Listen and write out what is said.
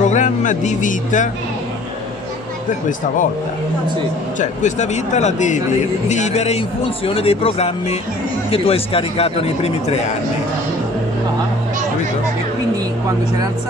Programma di vita per questa volta. Sì. Cioè, questa vita la devi vivere in funzione dei programmi che tu hai scaricato nei primi 3 anni. Ah. Capito? E quindi quando c'era il